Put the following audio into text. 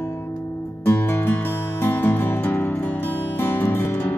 (no speech)